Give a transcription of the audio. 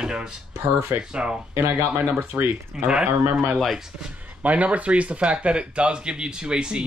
Windows. Perfect. So. And I got my number 3. Okay. I remember my likes. My number 3 is the fact that it does give you 2 AC.